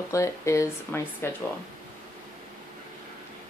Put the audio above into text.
Booklet is my schedule.